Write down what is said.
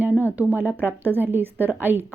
तू मला प्राप्त झालीस तर ऐक.